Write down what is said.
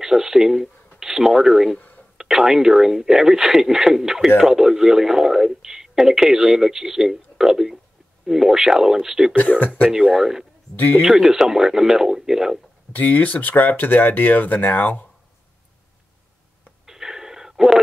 Us seem smarter and kinder and everything than we probably really are. And occasionally it makes you seem probably more shallow and stupider than you are. The truth is somewhere in the middle, you know. Do you subscribe to the idea of the now? Well,